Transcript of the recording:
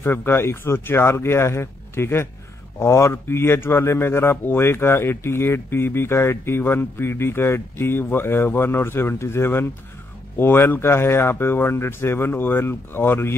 का 104 गया है, ठीक है। और PH वाले में अगर आप OA का 88, PB का 81, PD का 81 और 77, OL का है यहाँ पे 107, OL और।